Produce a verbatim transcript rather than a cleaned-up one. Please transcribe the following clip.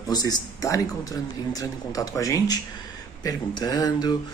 Vocês estarem encontrando, entrando em contato com a gente, perguntando.